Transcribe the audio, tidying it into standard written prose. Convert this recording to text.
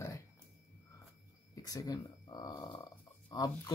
एक सेकेंड, आपको।